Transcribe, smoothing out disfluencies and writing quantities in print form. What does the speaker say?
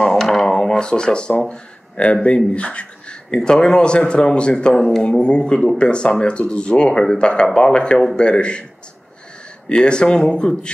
Uma associação bem mística. Então, e nós entramos então no núcleo do pensamento do Zohar e da Cabala, que é o Bereshit. E esse é um núcleo